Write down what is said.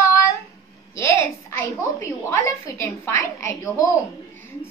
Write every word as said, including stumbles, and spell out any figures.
All. Yes, I hope you all are fit and fine at your home.